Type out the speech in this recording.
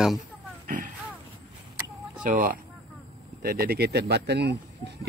So the dedicated button.